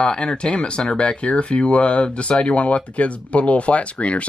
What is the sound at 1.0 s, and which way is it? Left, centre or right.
Speech, left.